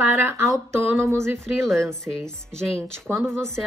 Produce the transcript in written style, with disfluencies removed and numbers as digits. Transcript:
Para autônomos e freelancers. Gente, quando você é